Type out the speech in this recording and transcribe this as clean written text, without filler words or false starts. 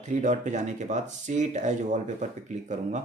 3 dot पे जाने के बाद set as wallpaper पे क्लिक करूंगा।